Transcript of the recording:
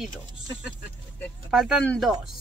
Y dos. Faltan dos.